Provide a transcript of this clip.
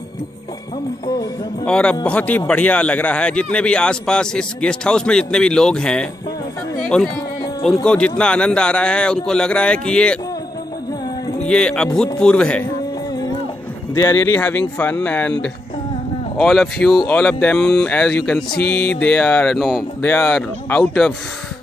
और अब बहुत ही बढ़िया लग रहा है। जितने भी आसपास इस गेस्ट हाउस में जितने भी लोग हैं, उनको जितना आनंद आ रहा है, उनको लग रहा है कि ये अभूतपूर्व है। They are really having fun and all of them, as you can see, they are, no, they are out of।